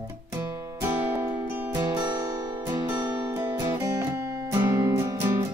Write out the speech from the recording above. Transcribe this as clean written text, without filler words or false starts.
(no speech)